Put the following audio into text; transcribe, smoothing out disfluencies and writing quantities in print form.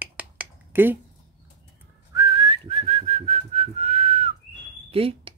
Ki. Ki.